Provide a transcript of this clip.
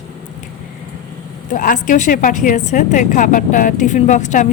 তো আজকেও সে পাঠিয়েছে। তো এই খাবারটা, টিফিন বক্সটা আমি